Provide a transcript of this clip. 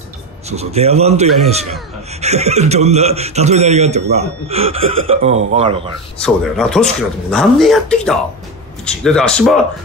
そうそう、出会わんとやれんしな。どんな、たとえ何があってもな。うん、わかるわかる。そうだよな。トシ君なんてもう何年やってきたうち。だって足場。